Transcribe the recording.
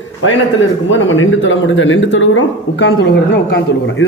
பயணத்தில் இருக்கும்போது நம்ம நின்று தொழ முடிஞ்சால் நின்று தொழுகிறோம், உட்கார்ந்து தொழுகிறதுனா உட்கார்ந்து தொழுகிறோம். இது.